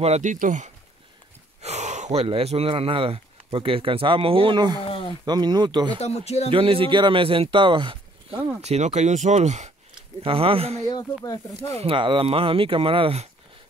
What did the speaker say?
Baratito. Juela, eso no era nada. Porque descansábamos 1, 2 minutos. Yo ni siquiera me sentaba. Sino que hay un solo. Ajá. Me lleva súper estresado. Nada más a mí, camarada.